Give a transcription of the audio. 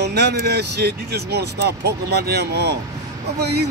None of that shit. You just want to stop poking my damn arm. Motherfucker, you